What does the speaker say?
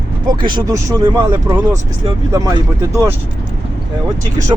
Поки що дощу нема, але прогноз після обіду має бути дощ. От тільки що.